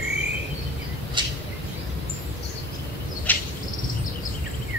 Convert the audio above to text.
(no speech)